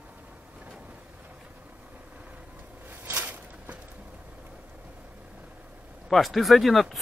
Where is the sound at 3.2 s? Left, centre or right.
Right.